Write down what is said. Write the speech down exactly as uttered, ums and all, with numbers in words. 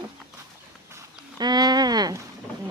อ่า